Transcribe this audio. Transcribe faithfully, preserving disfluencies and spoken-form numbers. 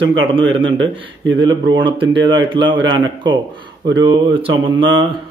കടന്നു വരുന്നുണ്ട്. ഇതിൽ ഭ്രൂണത്തിന്റേതായിട്ടുള്ള ഒരു അനക്കോ ഒരു ചുമന്ന